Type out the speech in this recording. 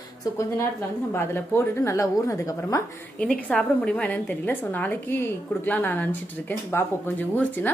So கொஞ்ச நேரத்தில் வந்து நம்ம அதில் போட்டுட்டு நல்லா ஊறினதுக்கப்புறமா இன்றைக்கி சாப்பிட முடியுமா என்னன்னு தெரியல. ஸோ நாளைக்கு கொடுக்கலாம் நான் நினச்சிட்டு இருக்கேன். பார்ப்போம், கொஞ்சம் ஊறிச்சுன்னா.